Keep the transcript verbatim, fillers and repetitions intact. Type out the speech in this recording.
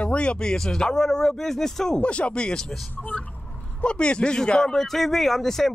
A real business, though. I run a real business too. What's your business? What business you got? This is Cornbread T V. I'm just saying.